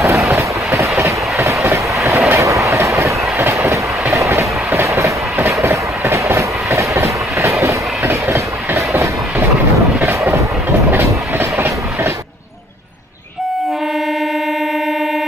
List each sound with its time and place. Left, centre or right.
0.0 s vehicle: right
1.4 s train: right
9.9 s vehicle: right
10.9 s train: right